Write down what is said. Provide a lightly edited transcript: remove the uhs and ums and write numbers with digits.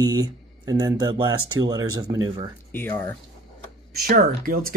And then the last two letters of maneuver. ER. Sure, let's go.